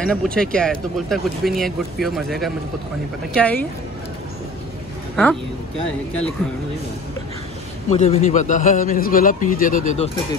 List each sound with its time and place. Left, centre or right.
0.0 s speech: centre
5.1 s speech: centre
7.9 s a man's voice: left